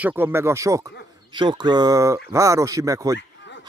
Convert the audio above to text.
Sokon meg a sok, sok városi meg, hogy.